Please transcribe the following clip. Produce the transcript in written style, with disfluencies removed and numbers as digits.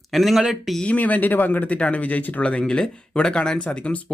ഇനി നിങ്ങൾ ടീം ഇവൻറ്റിന് പങ്കെടുത്തിട്ടാണ് വിജയിച്ചിട്ടുള്ളതെങ്കിൽ ഇവിടെ കാണാൻ സാധിക്കും.